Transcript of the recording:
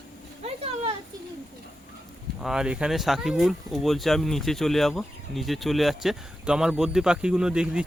আর এখানে সাকিবুল, ও বলছে আমি নিচে চলে যাব, নিচে চলে যাচ্ছে। তো আমার বদ্যি পাখিগুলো দেখিয়ে।